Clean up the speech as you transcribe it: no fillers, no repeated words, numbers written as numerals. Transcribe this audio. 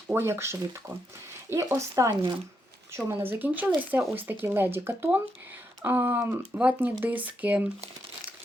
Ой, як швидко. І останнє, що в мене закінчилось, це ось такі Lady Cotton ватні диски.